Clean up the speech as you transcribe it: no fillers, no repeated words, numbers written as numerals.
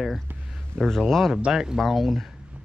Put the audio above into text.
There's a lot of backbone.